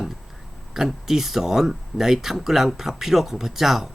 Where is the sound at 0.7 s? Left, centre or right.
Centre.